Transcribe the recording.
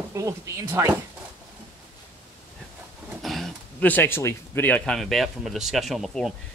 We'll look at the intake. This actually video came about from a discussion on the forum.